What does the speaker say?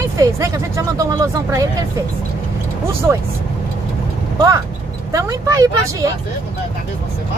Fez, né? Que a gente já mandou uma alusão pra ele que ele fez. Os dois. Ó, tamo indo pra aí pra Gi, hein? Na mesma semana?